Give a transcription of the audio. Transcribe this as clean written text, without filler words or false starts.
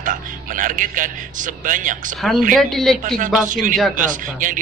Menargetkan sebanyak 100 electric bus in unit bus Jakarta. Yang.